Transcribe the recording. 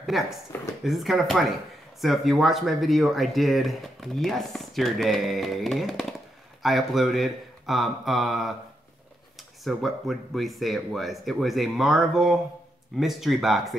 Next, this is kind of funny. So if you watch my video I did yesterday, I uploaded, so what would we say it was? It was a Marvel mystery box.